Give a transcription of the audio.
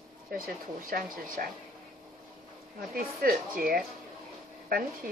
这是图33。第四节，本体。